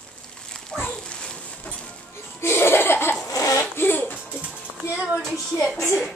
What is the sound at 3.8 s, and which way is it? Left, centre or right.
Music, left.